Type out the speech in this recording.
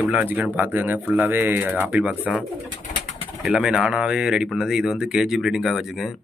எப்படிலாம் வச்சுக்கேன்னு பார்த்துக்கோங்க. ஃபுல்லாகவே ஆப்பிள் பாக்ஸ் தான், எல்லாமே நானாகவே ரெடி பண்ணது. இது வந்து கேஜி ப்ரீடிங்காக வச்சுருக்கேன்.